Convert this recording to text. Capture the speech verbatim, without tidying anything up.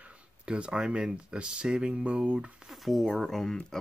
because I'm in a saving mode for um.